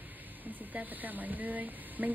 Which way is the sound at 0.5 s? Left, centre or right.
Right.